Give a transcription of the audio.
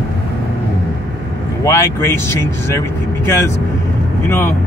Why grace changes everything? Because, you know,